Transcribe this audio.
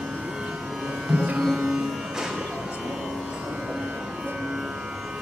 (no speech)